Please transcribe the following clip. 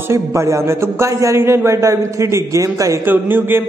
से बढ़िया होंगे। तो गाइस यार Indian bike driving 3D game का एक न्यू गेम।